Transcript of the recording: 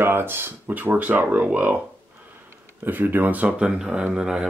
Shots, which works out real well if you're doing something. And then I have